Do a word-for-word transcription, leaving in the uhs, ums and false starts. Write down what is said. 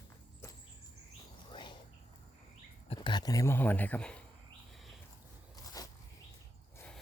อากาศยังไงมาหอนเลยครับ